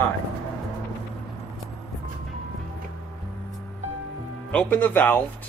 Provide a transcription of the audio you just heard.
Open the valve to